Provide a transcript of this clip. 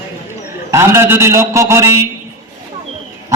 আমরা যদি লক্ষ্য করি।